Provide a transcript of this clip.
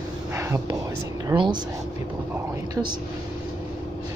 Boys and girls, people of all ages.